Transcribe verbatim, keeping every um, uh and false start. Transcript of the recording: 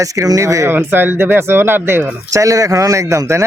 Ice cream নিবে। এখন চাইল দেবে, বেচেও না, আর দেবেও না। চাইলের এখন অনেক দাম, তাই না?